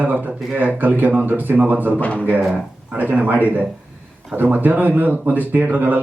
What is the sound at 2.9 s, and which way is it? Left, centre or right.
Speech, right.